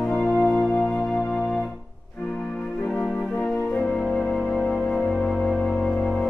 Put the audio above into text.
(no speech)